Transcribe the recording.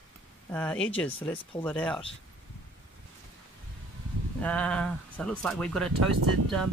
edges. So let's pull that out. So it looks like we've got a toasted